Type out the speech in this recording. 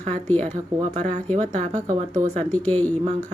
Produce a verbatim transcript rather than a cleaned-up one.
คาติอัทโขอปราเทวตาภควโตสันติเกอิมัง